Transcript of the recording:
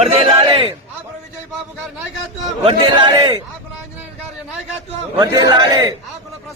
వర్ధిల్లాలి. ఆకుల విజయ్ బాబు గారి నాయకత్వం. వర్ధిల్లాలి. ఆకుల ఆంజనేయులు గారి నాయకత్వం. వర్ధిల్లాలి. ఆకుల.